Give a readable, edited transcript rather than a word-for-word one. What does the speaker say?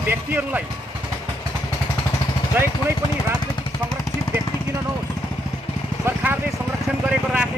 व्यक्तिहरूलाई, चाहे कुनै पनि राजनैतिक संरक्षित व्यक्ति किन नहोस्, सरकारले संरक्षण गरेको राखेको।